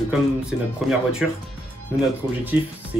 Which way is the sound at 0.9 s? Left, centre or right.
Centre.